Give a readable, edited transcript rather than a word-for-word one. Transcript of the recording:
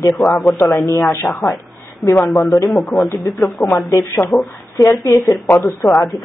দেহ আগরতলায় নিয়ে আসা হয়। বিমানবন্দরে মুখ্যমন্ত্রী বিপ্লব কুমার দেব সহ সিআরপিএফ এর পদস্থ।